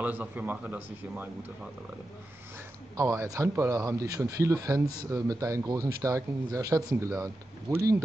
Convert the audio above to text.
Alles dafür mache, dass ich immer ein guter Vater werde. Aber als Handballer haben dich schon viele Fans mit deinen großen Stärken sehr schätzen gelernt. Wo liegen